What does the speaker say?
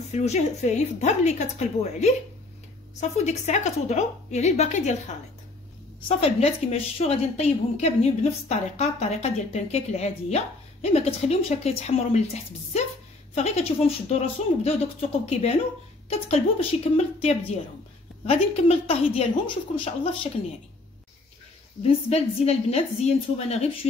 في الوجه، يعني في الظهر اللي كتقلبوه عليه. صافي ديك الساعة كتوضعوا يعني الباقي ديال الخليط. صافي البنات كما شفتوا غادي نطيبهم كاملين بنفس الطريقة، الطريقة ديال البانكيك العادية، غير ما كتخليهمش هكا يتحمروا من التحت بزاف، فغير كتشوفهم شدوا راسهم وبداو دوك الثقوب كيبانوا كتقلبوا باش يكمل الطياب ديالهم. غادي نكمل الطهي ديالهم، نشوفكم ان شاء الله في الشكل النهائي. بالنسبة للزينة البنات زينتهم أنا غير بشوية.